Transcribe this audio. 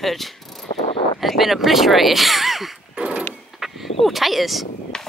Has been obliterated. Oh, taters.